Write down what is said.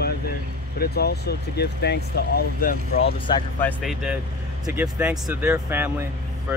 Weather, but it's also to give thanks to all of them for all the sacrifice they did, to give thanks to their family for